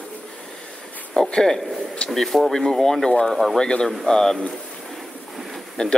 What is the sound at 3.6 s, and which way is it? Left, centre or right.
Speech, centre.